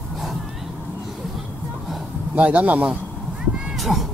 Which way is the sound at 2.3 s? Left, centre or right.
Centre.